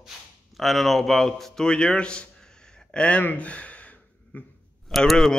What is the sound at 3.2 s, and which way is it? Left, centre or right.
Gasp, left.